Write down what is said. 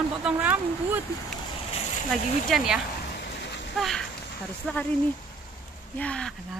Potong rambut. Lagi hujan ya. Ah, harus lari nih. Ya, lari.